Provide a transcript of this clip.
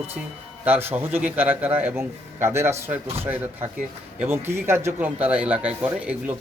করছি, তার সহযোগী কারা কারা এবং কাদের আশ্রয় প্রশ্রয় এরা থাকে এবং কী কী কার্যক্রম তারা এলাকায় করে, এগুলো।